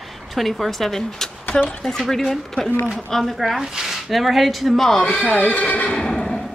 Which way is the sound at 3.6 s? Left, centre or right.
Centre.